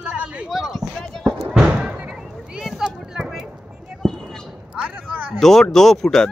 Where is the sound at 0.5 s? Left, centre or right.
Centre.